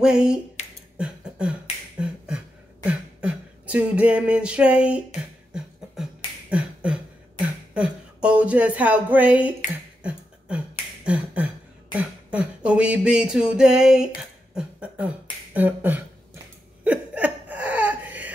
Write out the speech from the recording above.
Wait to demonstrate. Oh, just how great we be today.